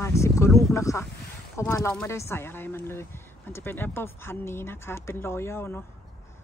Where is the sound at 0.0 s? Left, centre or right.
Centre.